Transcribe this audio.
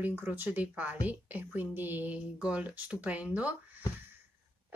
L'incrocio dei pali e quindi gol stupendo.